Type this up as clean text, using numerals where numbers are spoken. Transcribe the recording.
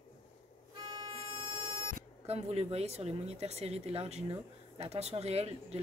Comme vous le voyez sur le moniteur série de l'Arduino, la tension réelle de